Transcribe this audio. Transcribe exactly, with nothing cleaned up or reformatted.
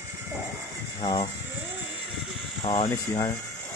好，好，你喜欢。